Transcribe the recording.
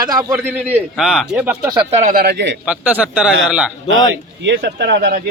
आता ऑफर दिलेली आहे. हे फक्त 70,000चे. फक्त 70,000ला. दोन. हे 70,000चे.